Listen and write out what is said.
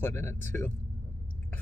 In it too.